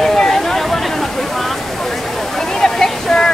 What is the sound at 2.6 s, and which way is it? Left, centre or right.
Waterfall, centre.